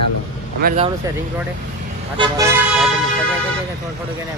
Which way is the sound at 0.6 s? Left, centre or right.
Right.